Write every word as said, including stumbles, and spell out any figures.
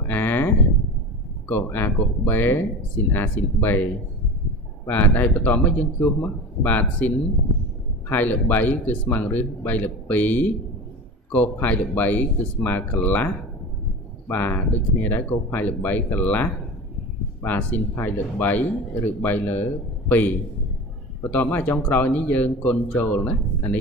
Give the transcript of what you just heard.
A កុស A កុស B sin A sin B បាទហើយបន្តមកយើងជួសមកបាទ sin ផាយលើបីគឺស្មើនឹងឫសបីលើពីរកូផាយលើបីគឺស្មើកន្លះបាទដូចគ្នាដែរកូផាយលើបីកន្លះបាទ sin ផាយលើបីឬបីលើពីរបន្ទាប់មកចុងក្រោយនេះយើងគុណចូលណាអានេះ។